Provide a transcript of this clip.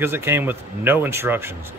Because it came with no instructions.